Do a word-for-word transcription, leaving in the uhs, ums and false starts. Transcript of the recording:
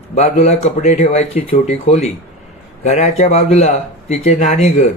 बाजूला कपडे ठेवायची छोटी खोली. घराच्या बाजूला तिचे नाणीघर.